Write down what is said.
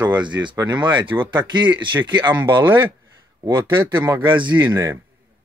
Здесь, понимаете? Вот такие Шеки Амбалы, вот эти магазины.